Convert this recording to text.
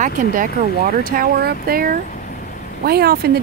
Black & Decker water tower up there, way off in the